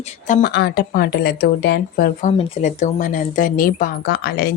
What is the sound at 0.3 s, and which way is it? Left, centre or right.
Speech, left.